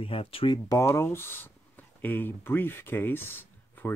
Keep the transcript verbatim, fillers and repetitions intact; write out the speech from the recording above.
We have three bottles, a briefcase for